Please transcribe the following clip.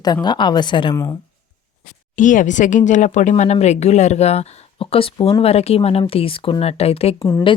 అవసరము. ఈ అవిసె గింజల పొడి మనం రెగ్యులర్గా ఒక స్పూన్ వరకు మనం తీసుకున్నట్టయితే గుండె